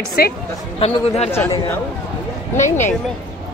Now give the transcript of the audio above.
से हम लोग उधर चले गए। नहीं नहीं।